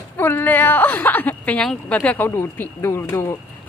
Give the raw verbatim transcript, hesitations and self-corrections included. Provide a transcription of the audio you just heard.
ปุ่นแล้ว เป็นยังบะเทือเขาดูผิดูดู